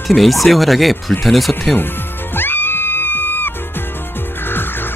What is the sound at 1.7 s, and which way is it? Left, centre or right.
Music, left.